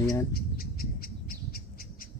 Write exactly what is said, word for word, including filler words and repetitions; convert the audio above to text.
Yan.